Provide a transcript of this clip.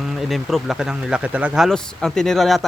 In-improve, laki ng nilaki talaga. Halos ang tinira yata.